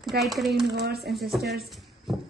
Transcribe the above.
Guide करें universe, ancestors.